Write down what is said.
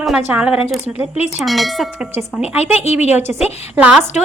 మన ఛానల్ ఎవరైనా చూసినట్లయితే ప్లీజ్ ఛానల్ అయితే సబ్స్క్రైబ్ చేసుకోండి. అయితే ఈ వీడియో వచ్చేసి లాస్ట్.